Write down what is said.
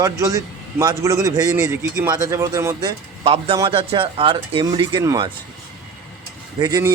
জলদি মাছগুলো কিন্তু ভেজে নিয়েছি। কী কী মাছ আছে বলতো এর মধ্যে? পাবদা মাছ আছে আর আমেরিকান মাছ ভেজে নিয়ে।